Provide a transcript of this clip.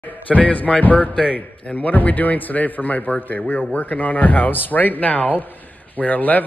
Today is my birthday, and what are we doing today for my birthday? We are working on our house right now. We are